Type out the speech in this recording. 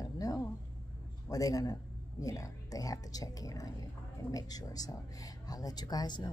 Them know. Or they're going to, you know, they have to check in on you and make sure. So I'll let you guys know.